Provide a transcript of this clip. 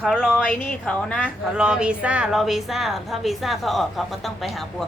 เขารอไอ้นี่เขานะเขารอวีซ่ารอวีซ่าถ้าวีซ่าเขาออกเขาก็ต้องไปหาผัว。